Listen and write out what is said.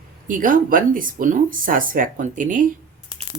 ಈಗ 1 ಸ್ಪೂನು ಸಾಸಿವೆ ಹಾಕ್ಕೊತೀನಿ.